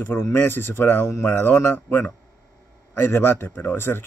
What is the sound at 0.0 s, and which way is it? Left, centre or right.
A man's voice, left.